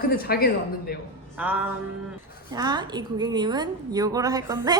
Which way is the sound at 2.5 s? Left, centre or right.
Centre.